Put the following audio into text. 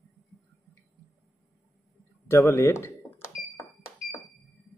88।